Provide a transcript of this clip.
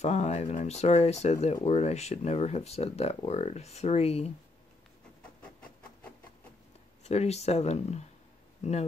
5, and I'm sorry I said that word. I should never have said that word. 3. 37. No.